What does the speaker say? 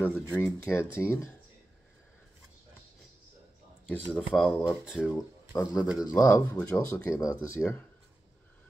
Of the Dream Canteen. This is a follow-up to Unlimited Love, which also came out this year.